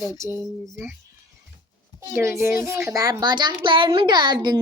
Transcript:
Göreceğiniz kadar bacaklarımı gördünüz.